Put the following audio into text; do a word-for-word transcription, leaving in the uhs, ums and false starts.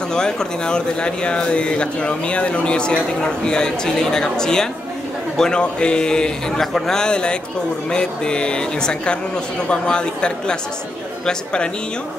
Sandoval, coordinador del área de gastronomía de la Universidad Tecnológica de Chile, INACAP Chillán. Bueno, eh, en la jornada de la Expo Gourmet de, en San Carlos nosotros vamos a dictar clases, clases para niños.